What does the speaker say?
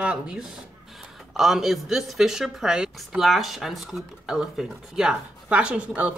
Not least, is this Fisher-Price Splash and Scoop Elephant. Yeah, Splash and Scoop Elephant.